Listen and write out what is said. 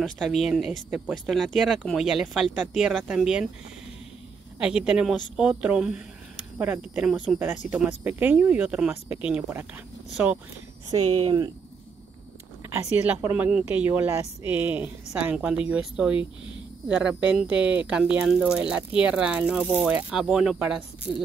No está bien puesto en la tierra, como ya le falta tierra también. Aquí tenemos otro, por aquí tenemos un pedacito más pequeño y otro más pequeño por acá. Así es la forma en que yo las, saben, cuando yo estoy de repente cambiando la tierra, el nuevo abono para